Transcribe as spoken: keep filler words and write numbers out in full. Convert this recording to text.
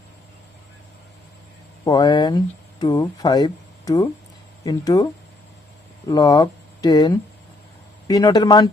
point two five two into log ten P নটের মান।